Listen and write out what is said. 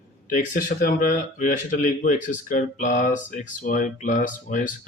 তো এক্স এর সাথে আমরা ওই রাশিটা লিখবো, x square plus x y plus y square।